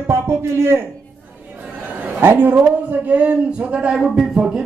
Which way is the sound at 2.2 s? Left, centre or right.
Right.